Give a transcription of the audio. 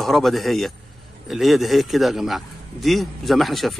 الكهرباء دهيت اللي هي دهيت كده يا جماعة، دي زي ما إحنا شايفين.